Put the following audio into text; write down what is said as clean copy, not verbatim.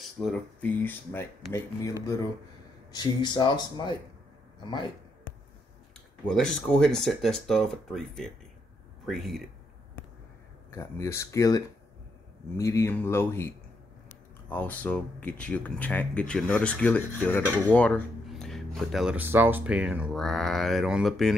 Little feast, make me a little cheese sauce. I might. Well, let's just go ahead and set that stove at 350. Preheated. Got me a skillet, medium low heat. Also, get you another skillet, fill that up with water. Put that little saucepan right on up in.